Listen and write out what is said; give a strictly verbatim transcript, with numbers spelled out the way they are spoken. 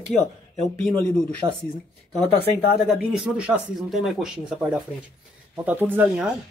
Aqui, ó, é o pino ali do, do chassi, né? Então ela tá sentada, a gabine em cima do chassi, não tem mais coxinha essa parte da frente. Então tá tudo desalinhado.